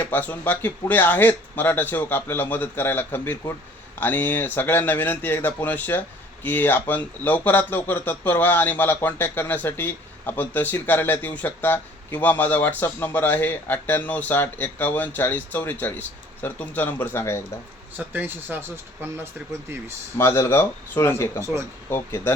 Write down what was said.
पासून बाकी पुढे आहेत मराठा सेवक आपल्याला मदत करायला खंबीर खूट. आणि सगळ्यांना विनंती एकदा पुनश्च की आपण लवकरात लवकर तत्पर व्हा आणि मला कॉन्टॅक्ट करण्यासाठी आपण तहसील कार्यालयात येऊ शकता किंवा माझा व्हॉट्सअप नंबर आहे 9860514044. सर, तुमचा नंबर सांगा एकदा. 8766505323. माजलगाव सोळंके कंपनी. सोळंके. ओके.